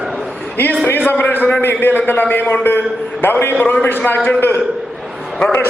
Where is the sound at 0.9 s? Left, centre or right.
Left.